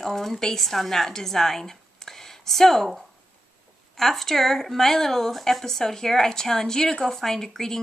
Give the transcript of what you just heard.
Own based on that design. So after my little episode here, I challenge you to go find a greeting